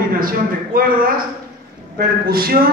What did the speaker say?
Combinación de cuerdas, percusión.